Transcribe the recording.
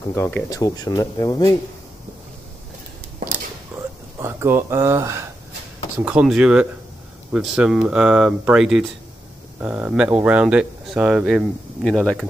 I can go and get a torch on that, bear with me. I've got some conduit with some braided metal round it, so you know, they can